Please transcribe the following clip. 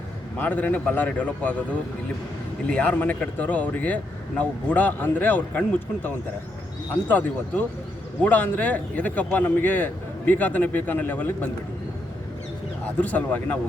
ಮಾಡಿದ್ರೇ Ballari develop ಆಗೋದು. ಇಲ್ಲಿ ಇಲ್ಲಿ ಯಾರು ಮನೆ ಕಟ್ತಾರೋ ಅವರಿಗೆ ನಾವು ಬೂಡ ಅಂದರೆ ಅವ್ರು ಕಣ್ಣು ಮುಚ್ಕೊಂಡು ತೊಗೊತಾರೆ. ಅಂಥದ್ದು ಇವತ್ತು ಬೂಡ ಅಂದರೆ ಎದಕ್ಕಪ್ಪ ನಮಗೆ ಬೇಕಾತನೇ ಬೇಕನ್ನೋ ಲೆವೆಲಿಗೆ ಬಂದುಬಿಟ್ಟಿದೆ. ಅದ್ರ ಸಲುವಾಗಿ ನಾವು.